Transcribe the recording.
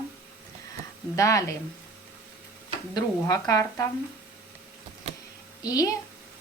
Далі друга карта. І